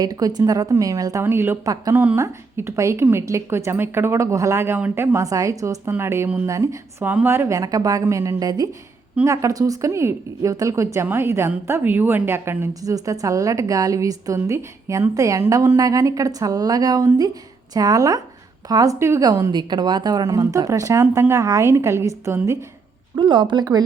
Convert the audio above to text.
బయటకు వచ్చిన తర్వాత మేము వెళ్తామని ఈలోపు పక్కన ఉన్న ఇటు పైకి మెట్లు ఎక్కి వచ్చాము. ఇక్కడ కూడా గుహలాగా ఉంటే మా సాయి చూస్తున్నాడు ఏముందని. స్వామివారి వెనక భాగమేనండి అది. ఇంకా అక్కడ చూసుకొని యువతలకు వచ్చామా. ఇదంతా వ్యూ అండి. అక్కడ నుంచి చూస్తే చల్లటి గాలి వీస్తుంది. ఎంత ఎండ ఉన్నా కానీ ఇక్కడ చల్లగా ఉంది. చాలా పాజిటివ్గా ఉంది ఇక్కడ వాతావరణం అంతా ప్రశాంతంగా హాయిని కలిగిస్తుంది. ఇప్పుడు లోపలికి వెళ్ళి.